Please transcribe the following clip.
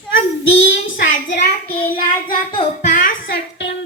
दिन साजरा केला जातो 5 सप्टेंबर.